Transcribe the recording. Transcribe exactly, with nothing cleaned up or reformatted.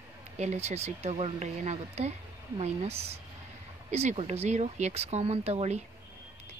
L H ಎಸ್ಸಿಗೆ ತೊಗೊಂಡ್ರೆ ಏನಾಗುತ್ತೆ? Minus is equal to zero. X common ತಗೊಳ್ಳಿ.